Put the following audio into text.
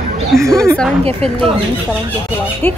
ས་རང་ཀེ་ཧྥེ་སླེབས་ཡིན། ས་རང་ཀེ་ཧྥེ་ལ་དེ།